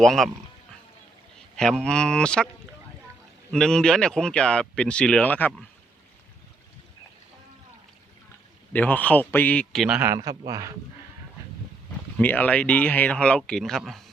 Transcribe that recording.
วงครับ แหมสัก 1 เดือนเนี่ยคงจะเป็นสีเหลืองแล้วครับ เดี๋ยวเขาเข้าไปกินอาหารครับว่า มีอะไรดีให้เรากินครับ